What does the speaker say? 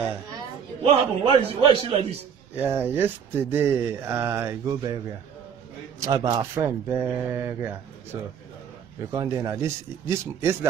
What happened? Why is she like this? Yeah, yesterday I go bury her. My friend bury her. So we come there now. This yesterday.